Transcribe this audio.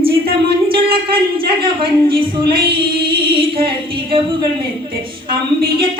മൊഞ്ചുള്ള കഞ്ചക വഞ്ചി സുലൈഖ തികവുകൾ മെത്തെ അമ്പിയ.